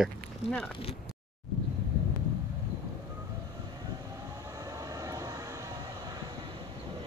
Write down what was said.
No.